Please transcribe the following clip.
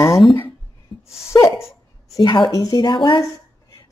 And 6. See how easy that was?